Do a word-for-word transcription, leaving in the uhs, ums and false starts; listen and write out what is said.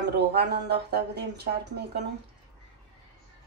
روغن انداخته بودیم، چرب می‌کنم.